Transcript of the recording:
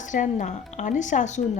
सासऱ्यांना आणि सासूंना.